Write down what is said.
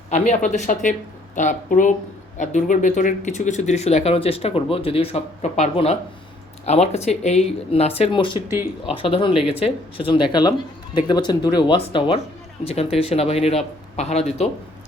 আমি আপনাদের সাথে পুরো দুর্গের ভেতরের কিছু কিছু দৃশ্য দেখানোর চেষ্টা করব, যদিও সবটা পারবো না। আমার কাছে এই নাসের মসজিদটি অসাধারণ লেগেছে, সেজন্য দেখালাম। দেখতে পাচ্ছেন দূরে ওয়াচ টাওয়ার, যেখান থেকে সেনাবাহিনীরা পাহারা দিত।